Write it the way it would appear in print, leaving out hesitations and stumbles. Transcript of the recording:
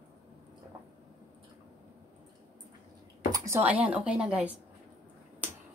So, ayan, okay na guys.